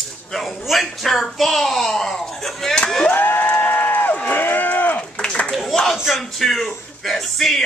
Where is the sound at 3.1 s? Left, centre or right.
Left.